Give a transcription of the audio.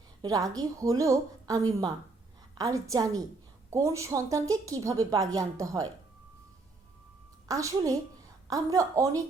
রাগী হলেও আমি মা, আর জানি কোন সন্তানকে কিভাবে বাগিয়ে আনতে হয়। আসলে আমরা অনেক।